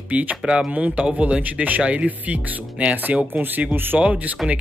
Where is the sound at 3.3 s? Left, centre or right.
Right.